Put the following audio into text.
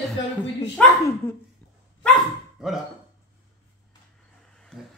Faire le bruit du chien. Voilà.